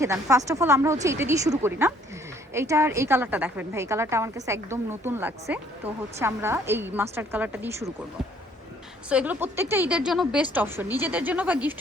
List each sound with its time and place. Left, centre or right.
0.0 s a woman's voice: centre
9.0 s a woman's voice: centre